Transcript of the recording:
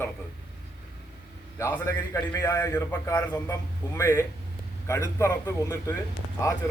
രാസലഹരിക്കടിമയായ ചെറുപ്പക്കാരൻ സ്വന്തം ഉമ്മയെ കഴുത്തറത്ത് കൊന്നിട്ട് ആ.